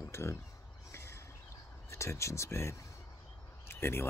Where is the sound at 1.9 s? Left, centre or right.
Left.